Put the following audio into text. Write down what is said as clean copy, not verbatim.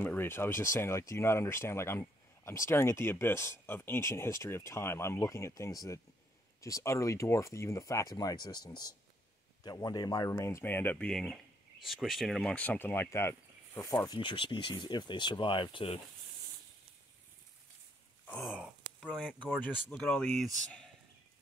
Reach. I was just saying, like, do you not understand? Like, I'm staring at the abyss of ancient history of time. I'm looking at things that just utterly dwarf even the fact of my existence. That one day my remains may end up being squished in and amongst something like that for far future species if they survive to... Oh, brilliant, gorgeous. Look at all these.